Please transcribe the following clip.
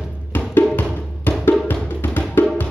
(no speech)